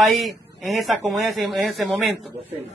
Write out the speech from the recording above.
Ahí en esa comunidad en ese momento.